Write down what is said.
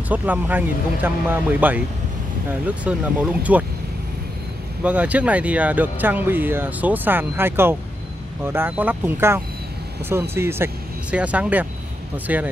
Xuất năm 2017, nước sơn là màu lông chuột. Vâng, chiếc này thì được trang bị số sàn hai cầu, đã có lắp thùng cao, sơn xi sạch sẽ sáng đẹp. Và xe này.